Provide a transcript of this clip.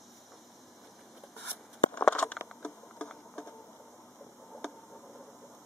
(no speech)